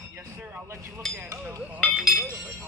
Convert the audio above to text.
Yes, sir. I'll let you look at it, though.